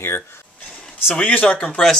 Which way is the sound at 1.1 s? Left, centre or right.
Left.